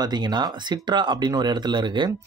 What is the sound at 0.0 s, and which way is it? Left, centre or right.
Speech, right.